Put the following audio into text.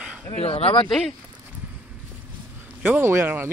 Pero grábate. Yo me voy a grabar.